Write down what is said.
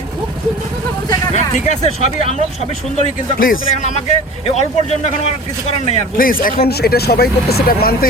খুব সুন্দর কথা বলছে কাকা। হ্যাঁ, ঠিক আছে, সবই আমরা সবই সুন্দরই, কিন্তু Please. এখন আমাকে এই অল্পর জন্য এখন আমার কিছু করার নেই আর। প্লিজ, এখন এটা সবাই করতেছে, এটা মানতে।